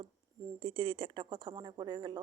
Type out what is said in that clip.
দিতে দিতে একটা কথা মনে পড়ে গেল।